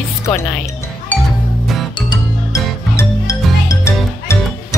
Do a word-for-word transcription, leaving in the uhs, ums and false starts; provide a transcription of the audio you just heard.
Disco night.